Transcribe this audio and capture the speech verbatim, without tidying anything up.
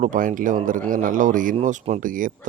பாயிண்ட்லேயே வந்துருக்குங்க. நல்ல ஒரு இன்வெஸ்ட்மெண்ட்டுக்கு ஏற்ற.